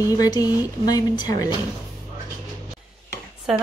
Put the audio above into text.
Ready momentarily. So